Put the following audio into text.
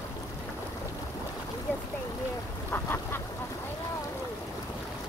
We just stay here. I know.